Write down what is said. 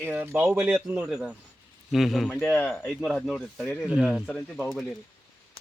ಬಾಹುಬಲಿ ಅಂತ ನೋಡ್ರಿ ಇದು. ಮಂಡ್ಯ 517 ರೀ ತಳಿ ರೀ. ಇದ್ರ ಹೆಸರಂತಿ ಬಾಹುಬಲಿ ರೀ.